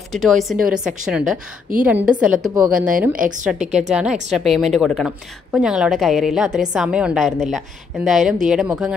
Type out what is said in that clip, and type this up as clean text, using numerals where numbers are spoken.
ടോയ്സിന്റെ ഒരു സെക്ഷനുണ്ട്. ഈ രണ്ട് സ്ഥലത്ത് പോകുന്നതിനും എക്സ്ട്രാ ടിക്കറ്റാണ്, എക്സ്ട്രാ പേയ്മെൻറ്റ് കൊടുക്കണം. അപ്പോൾ ഞങ്ങളവിടെ കയറിയില്ല, അത്രയും സമയം ഉണ്ടായിരുന്നില്ല. എന്തായാലും ദിയയുടെ മുഖം.